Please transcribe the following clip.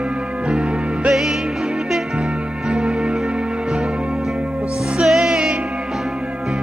Baby, say.